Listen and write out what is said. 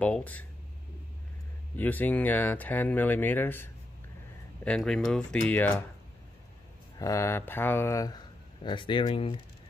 Bolts using 10 millimeters and remove the power steering.